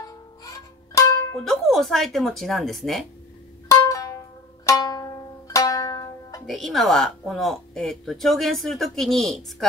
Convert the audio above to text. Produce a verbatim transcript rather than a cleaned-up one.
こうどこを押さえても血なんですね。で、今はこの、えっと、調弦するときに使